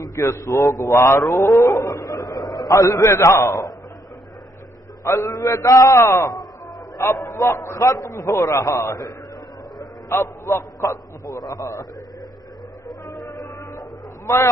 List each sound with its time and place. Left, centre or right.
0.2 s a man's voice: left
2.6 s a man's voice: left
5.0 s a man's voice: left
10.1 s a man's voice: left
12.8 s a sound: left
13.7 s a sound: left